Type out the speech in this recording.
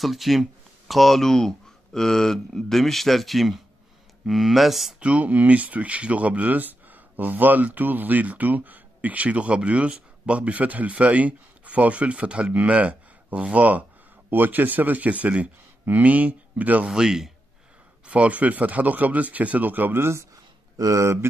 Ki kalu demişler ki mestu mistu iki şekilde okuyabiliriz. Zaltu ziltu iki şekilde okuyabiliyoruz. Bak bi fethil fa'i faul fil fethil ma za ve kese ve keseli mi bir de zi. Faul fil fetha da okuyabiliriz, kese de okuyabiliriz. Bir